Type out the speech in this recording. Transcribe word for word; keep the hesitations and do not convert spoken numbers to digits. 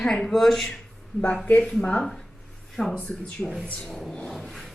Hand wash, bucket, মাগ সমস্ত কিছুই রয়েছে।